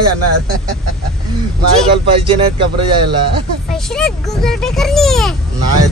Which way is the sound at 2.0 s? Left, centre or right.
Centre.